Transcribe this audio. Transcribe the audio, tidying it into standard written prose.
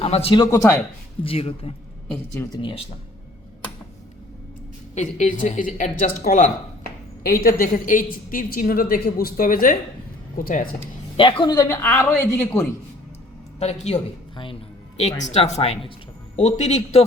আমরা ছিল কোথায়? জিরোতে। এই যে জিরোতে নিয়ে আসলাম। এই যে অ্যাডজাস্ট কলার, এইটা দেখে, এই তীর চিহ্নটা দেখে বুঝতে হবে যে কোথায় আছে। এখন যদি আমি আরো এদিকে করি তাহলে কি হবে? ফাইন হবে। Extra fine. Extra. অতিরিক্ত।